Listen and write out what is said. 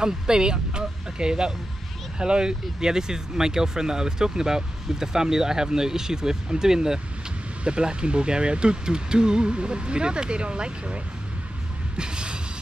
Baby, okay, that. Hello, yeah, this is my girlfriend that I was talking about with the family that I have no issues with. I'm doing the black in Bulgaria. Do, do, do. But you know that they don't like you, right?